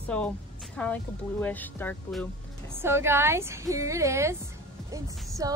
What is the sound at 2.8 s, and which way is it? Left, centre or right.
A woman's voice, centre.